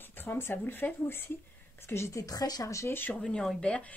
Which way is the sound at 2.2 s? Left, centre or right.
Left.